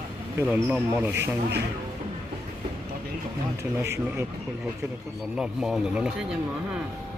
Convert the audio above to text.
Cái là nó mò là sang gì International Airport rồi cái là nó mò rồi nó.